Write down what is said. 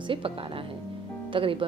उसे पकाना है। तकरीबन।